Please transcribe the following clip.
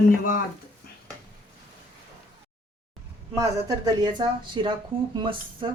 धन्यवाद. माझा तर दलियाचा शिरा खूप मस्त.